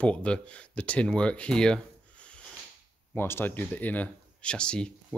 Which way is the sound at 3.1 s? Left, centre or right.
Left.